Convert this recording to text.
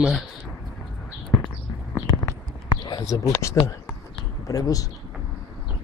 Има за бусчета, превоз.